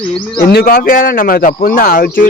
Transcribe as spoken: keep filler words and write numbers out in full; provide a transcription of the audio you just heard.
ఎందుకు ఆఫ్ చేయాలన్న? మన తప్పు ఉందా? వచ్చి.